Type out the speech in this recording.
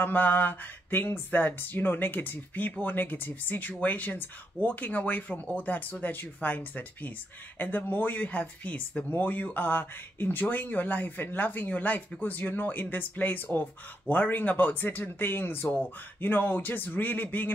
Drama, things that, negative people, negative situations, walking away from all that so that you find that peace. And the more you have peace, the more you are enjoying your life and loving your life, because you're not in this place of worrying about certain things or just really being